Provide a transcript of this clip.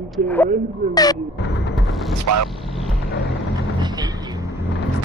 You can't run from me. Smile. I hate you.